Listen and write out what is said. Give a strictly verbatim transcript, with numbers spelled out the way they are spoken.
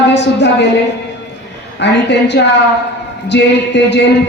सुद्धा गेले आणि त्यांच्या जेल ते जेल.